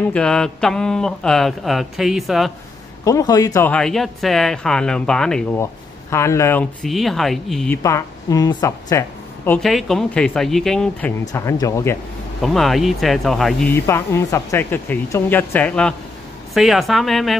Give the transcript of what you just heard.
嘅金case 啦。咁佢就係一隻限量版嚟嘅喎，限量只係250隻。OK，咁其實已經停產咗嘅。咁啊，呢隻就係250隻嘅其中一隻啦，43 mm。